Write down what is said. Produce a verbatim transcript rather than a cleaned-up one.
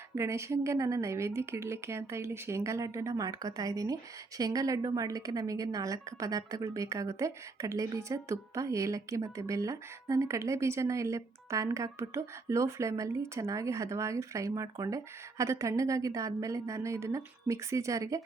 ಗಣೇಶನಿಗೆ ನಾನು ನೈವೇದ್ಯಕ್ಕೆ ಇಡಲಿಕ್ಕೆ ಅಂತ ಇಲ್ಲಿ ಶೇಂಗಾ ಲಡ್ಡನ್ನ ಮಾಡ್ಕೋತಾ ಇದ್ದೀನಿ. ಶೇಂಗಾ ಲಡ್ಡು ಮಾಡಲಿಕ್ಕೆ ನಮಗೆ ನಾಲ್ಕು ಪದಾರ್ಥಗಳು ಬೇಕಾಗುತ್ತೆ. ಕಡಲೆ ಬೀಜ, ತುಪ್ಪ, ಏಲಕ್ಕಿ ಮತ್ತು ಬೆಲ್ಲ. ನಾನು ಕಡಲೆ ಬೀಜನ ಇಲ್ಲೇ ಪ್ಯಾನ್ಗೆ ಹಾಕ್ಬಿಟ್ಟು ಲೋ ಫ್ಲೇಮಲ್ಲಿ ಚೆನ್ನಾಗಿ ಹದವಾಗಿ ಫ್ರೈ ಮಾಡಿಕೊಂಡೆ. ಅದು ತಣ್ಣಗಾಗಿದ್ದಾದಮೇಲೆ ನಾನು ಇದನ್ನು ಮಿಕ್ಸಿ ಜಾರಿಗೆ.